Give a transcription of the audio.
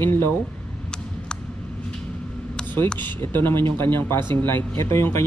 In low switch. Ito naman yung kanyang passing light. Ito yung kanyang